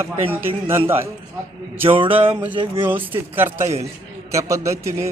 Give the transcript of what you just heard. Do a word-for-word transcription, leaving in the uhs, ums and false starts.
Painting धंदा जेवढा म्हणजे व्यवस्थित करता येईल त्या पद्धतीने.